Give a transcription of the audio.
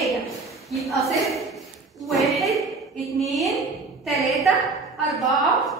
يبقى 0 1 2 3 4.